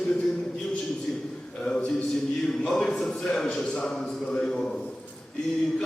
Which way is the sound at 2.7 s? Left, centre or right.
Centre.